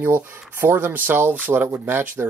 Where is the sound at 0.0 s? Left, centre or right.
Right.